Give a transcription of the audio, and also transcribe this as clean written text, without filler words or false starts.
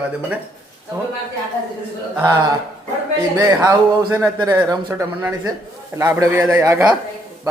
દે મને. હા, એ બે હાહુ વહુ છે ને અત્યારે રમસોટા મંડાણી છે, એટલે આપણે વ્યાજ આગા.